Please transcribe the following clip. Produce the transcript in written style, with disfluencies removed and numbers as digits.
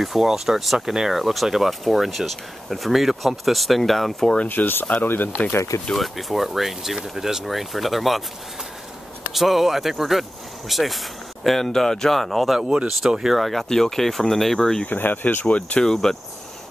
Before I'll start sucking air. It looks like about 4 inches. And for me to pump this thing down 4 inches, I don't even think I could do it before it rains, even if it doesn't rain for another month. So I think we're good. We're safe. And John, all that wood is still here. I got the okay from the neighbor. You can have his wood too, but